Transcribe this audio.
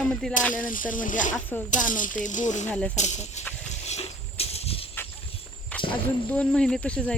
बारामतीला आल्यानंतर म्हणजे असं जाणवते बोर झाल्यासारखं. अजून 2 महिने कसे जाईल.